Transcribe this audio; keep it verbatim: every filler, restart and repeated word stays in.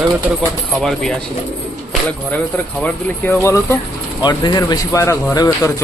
ঘরের ভেতরে কটা খাবার দিয়ে আসি। তাহলে ঘরের ভেতরে খাবার দিলে কী হবে বলো তো, অর্ধেকের বেশি পায়রা ঘরের ভেতরে।